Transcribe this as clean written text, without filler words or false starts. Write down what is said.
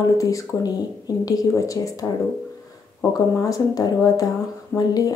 తీసుకొని ఇంటికి వచ్చేస్తాడు. ఒక మాసం తరువాత మళ్ళీ.